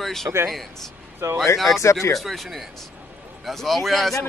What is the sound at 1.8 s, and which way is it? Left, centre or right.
Speech, left.